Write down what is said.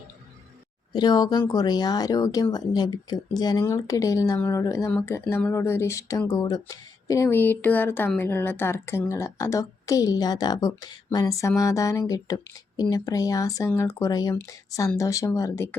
രോഗം കുറയും, ആരോഗ്യം ലഭിക്കും. ജനങ്ങൾക്കിടയിൽ നമ്മളോടൊരിഷ്ടം കൂടും. പിന്നെ വീട്ടുകാർ തമ്മിലുള്ള തർക്കങ്ങൾ അതൊക്കെ ഇല്ലാതാവും. മനസ്സമാധാനം കിട്ടും. പിന്നെ പ്രയാസങ്ങൾ കുറയും, സന്തോഷം വർദ്ധിക്കും.